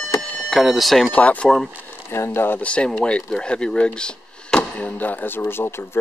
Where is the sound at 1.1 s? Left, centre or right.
Centre.